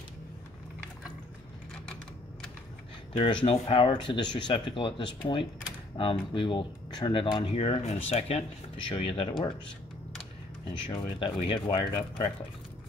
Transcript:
There is no power to this receptacle at this point. We will turn it on here in a second to show you that it works and show you that we had wired up correctly.